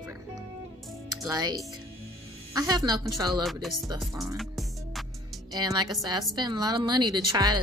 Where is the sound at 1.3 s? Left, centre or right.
Centre.